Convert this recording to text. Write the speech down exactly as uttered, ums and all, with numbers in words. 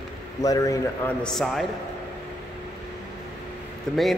Lettering on the side. The main